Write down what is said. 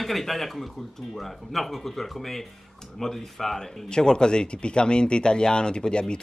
Anche l'Italia come cultura, no come cultura, come modo di fare. C'è qualcosa di tipicamente italiano, tipo di abitudini?